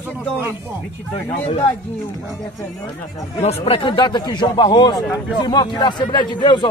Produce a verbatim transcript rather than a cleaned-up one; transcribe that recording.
Nosso pré-candidato aqui, João Barroso. Os irmãos aqui da Assembleia de Deus, ó.